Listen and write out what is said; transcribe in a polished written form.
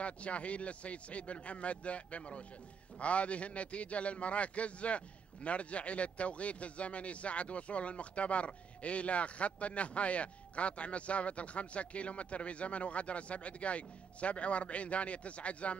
شاهين للسيد سعيد بن محمد بن مروشد. هذه النتيجة للمراكز. نرجع إلى التوقيت الزمني، ساعة وصول المختبر إلى خط النهاية، قاطع مسافة 5 كيلومتر في زمن وقدره 7 دقائق 47 ثانية 9 أجزاء.